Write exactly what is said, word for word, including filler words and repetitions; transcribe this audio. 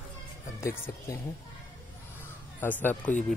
आप देख सकते हैं। आशा आपको ये वीडियो।